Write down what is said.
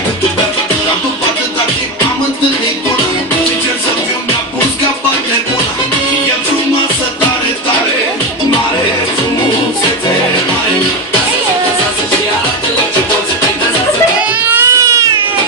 Dar după atâta timp am întâlnit una, sincer să fiu, mi-a pus capăt nebuna. Și e frumoasă tare, tare, mare frumusețe, mare. Dansează, dansează și arată-le ce poți. Dansează.